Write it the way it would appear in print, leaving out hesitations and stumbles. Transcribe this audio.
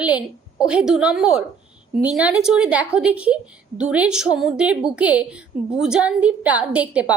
বললেন, ওহে 2 নম্বর, মিনারে চড়ে দেখো দেখি, দূরের সমুদ্রের বুকে বুজান দ্বীপটা দেখতে পাও।